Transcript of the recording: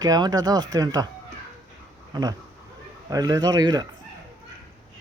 പറ്റാത്ത അവസ്ഥയാണ് കേട്ടോ. കണ്ടോ, അതിലേന്ന് അറിയൂല.